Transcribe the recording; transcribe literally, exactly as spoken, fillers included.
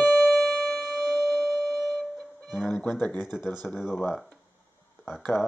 Tengan en cuenta que este tercer dedo va acá.